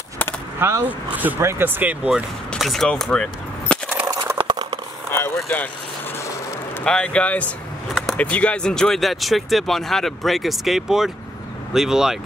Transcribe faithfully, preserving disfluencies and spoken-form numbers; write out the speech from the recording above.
How to break a skateboard. Just go for it. All right, we're done. All right, guys. If you guys enjoyed that trick tip on how to break a skateboard, leave a like.